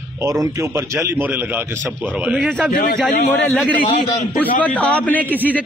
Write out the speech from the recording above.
और उनके ऊपर जाली मोहरें लगा के सबको हरवाया। कमिश्नर साहब, जब जाली मोहरें लग रही थी उस वक्त आपने किसी से